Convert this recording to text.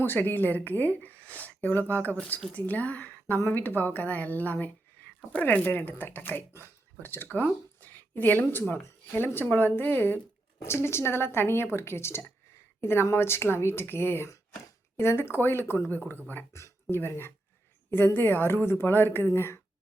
செடியில் இருக்குது. எவ்வளோ பாவக்காய் பறிச்சு பார்த்தீங்களா? நம்ம வீட்டு பாவக்காய் தான் எல்லாமே. அப்புறம் ரெண்டு ரெண்டு தட்டைக்காய் பறிச்சிருக்கோம். இது எலுமிச்சம்பழம். எலுமிச்சம்பழம் வந்து சின்ன சின்னதெல்லாம் தனியாக பொறுக்கி வச்சுட்டேன். இது நம்ம வச்சுக்கலாம் வீட்டுக்கு. இது வந்து கோயிலுக்கு கொண்டு போய் கொடுக்க போகிறேன். இங்கே பாருங்க, இது வந்து 60 பழம் இருக்குதுங்க.